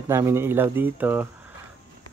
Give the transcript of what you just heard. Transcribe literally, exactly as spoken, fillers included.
Namin ng ilaw dito.